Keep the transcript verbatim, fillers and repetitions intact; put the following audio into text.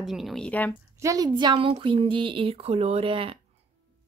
Diminuire. Realizziamo quindi il colore.